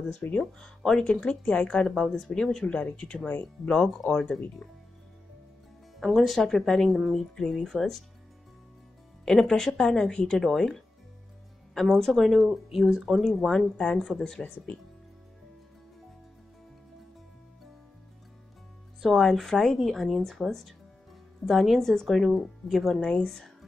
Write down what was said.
This video, or you can click the iCard above this video, which will direct you to my blog or the video. I'm going to start preparing the meat gravy first. In a pressure pan, I've heated oil. I'm also going to use only one pan for this recipe. So I'll fry the onions first. The onions is going to give a nice